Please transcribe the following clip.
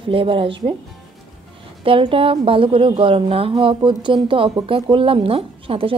Flavour আসবে। তেলটা ভালো করে গরম না হওয়া পর্যন্ত অপেক্ষা করলাম না, সাথে সাথে।